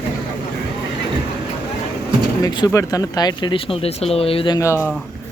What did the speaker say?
మీకు చూపెడతాను Thai traditional డ్రెస్లలో ఏ విధంగా.